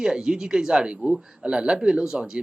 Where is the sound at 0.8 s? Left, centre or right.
Right.